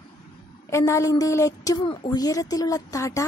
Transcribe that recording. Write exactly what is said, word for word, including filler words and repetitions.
എന്നാൽ ഇന്ത്യയിലെ ഏറ്റവും ഉയരത്തിലുള്ള തടാകം.